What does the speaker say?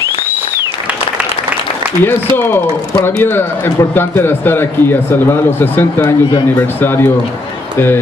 Y eso para mí era importante, era estar aquí a celebrar los 60 años de aniversario de